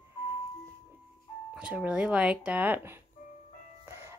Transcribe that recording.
Which I really like that.